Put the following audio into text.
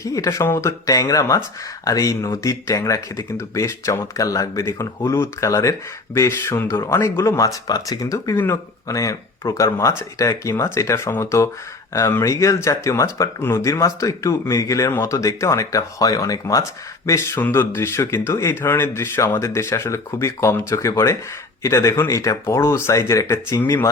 এটা সম্ভবত ট্যাংরা মাছ, আর এই নদীর ট্যাংরা খেতে কিন্তু বেশ চমৎকার লাগবে। দেখুন হলুদ কালারের, বেশ সুন্দর অনেকগুলো মাছ পাচ্ছে কিন্তু বিভিন্ন মানে প্রকার মাছ। এটা কি মাছ? এটা সম্ভবত মৃগেল জাতীয় মাছ, বাট নদীর মাছ তো একটু মৃগেলের মতো দেখতে অনেকটা হয় অনেক মাছ। বেশ সুন্দর দৃশ্য কিন্তু, এই ধরনের দৃশ্য আমাদের দেশে আসলে খুবই কম চোখে পড়ে। এটা দেখুন, এটা বড় সাইজের একটা চিংড়ি মাছ।